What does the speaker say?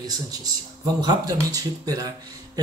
Santíssima. Vamos rapidamente recuperar.